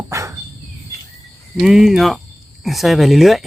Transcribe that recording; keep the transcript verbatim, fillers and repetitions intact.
อืมเนาะใส่ไปเรื่อยๆ